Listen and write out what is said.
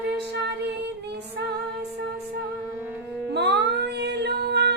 সারি নি সা সা সা, মা এলো।